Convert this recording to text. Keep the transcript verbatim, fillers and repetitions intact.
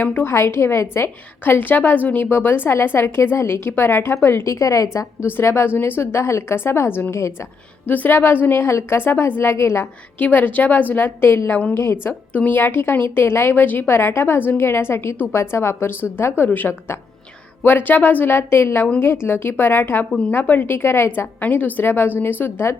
To हाय ठेवायचं आहे. खालच्या बाजूनी बबल्स आल्यासारखे झाले की पराठा पलटी करायचा, दुसऱ्या बाजूने सुद्धा हलकासा भाजून घ्यायचा. दुसऱ्या बाजूने हलकासा भाजला गेला की वरच्या बाजूला तेल लावून घ्यायचं. तुम्ही या ठिकाणी तेलाऐवजी पराठा भाजून घेण्यासाठी तुपाचा वापरसुद्धा करू शकता. वरच्या बाजूला तेल लावून घेतलं की पराठा पुन्हा पलटी करायचा आणि दुसऱ्या बाजूने सुद्धा.